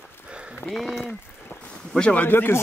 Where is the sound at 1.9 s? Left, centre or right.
Left.